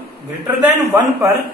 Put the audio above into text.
Greater than 1 पर।